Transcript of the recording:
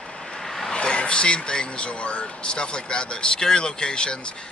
they've seen things or stuff like that, the scary locations.